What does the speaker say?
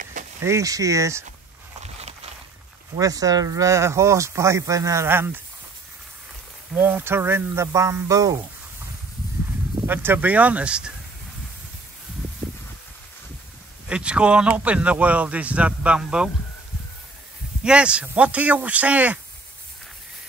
Here she is, with her horse pipe in her hand, watering the bamboo. And to be honest, it's gone up in the world, is that bamboo. Yes, what do you say?